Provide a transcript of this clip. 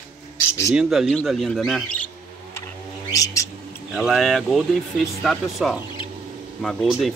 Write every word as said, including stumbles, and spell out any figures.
Linda, linda, linda, né? Ela é Golden Face, tá, pessoal? Uma Golden.